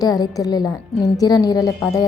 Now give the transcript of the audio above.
ಹರಿತಿರಲಿಲ್ಲ. ನಿಂತಿರೋ ನೀರಲ್ಲೇ ಪಾದಯಾತ್ರೆ.